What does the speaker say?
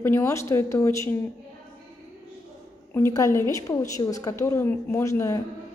Поняла, что это очень уникальная вещь получилась, которую можно